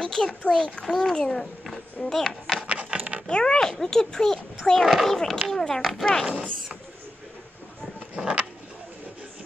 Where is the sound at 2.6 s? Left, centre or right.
Right.